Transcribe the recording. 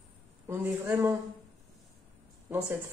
On est vraiment dans cette